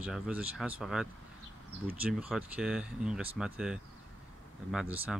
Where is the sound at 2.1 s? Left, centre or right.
Centre.